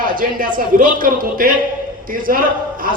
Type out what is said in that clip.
अजेंड्याचा विरोध करत होते, ते जर आज